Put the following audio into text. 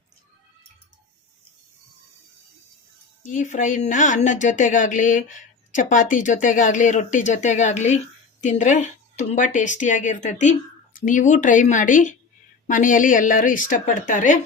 ಈ ಫ್ರೈನ ಅನ್ನದ ಜೊತೆಗಾಗಲಿ, ಚಪಾತಿ ಜೊತೆಗಾಗಲಿ, ರೊಟ್ಟಿ ಜೊತೆಗಾಗಲಿ ತಿಂದರೆ ತುಂಬ ಟೇಸ್ಟಿಯಾಗಿರ್ತೈತಿ. ನೀವು ಟ್ರೈ ಮಾಡಿ, ಮನೆಯಲ್ಲಿ ಎಲ್ಲರೂ ಇಷ್ಟಪಡ್ತಾರೆ.